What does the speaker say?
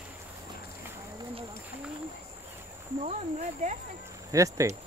No, no es de ese. Este.